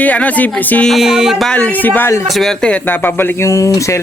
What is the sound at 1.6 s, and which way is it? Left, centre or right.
Speech, left.